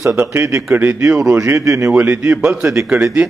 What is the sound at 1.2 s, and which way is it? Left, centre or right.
Speech, right.